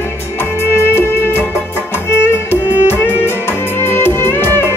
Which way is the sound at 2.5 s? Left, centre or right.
Left.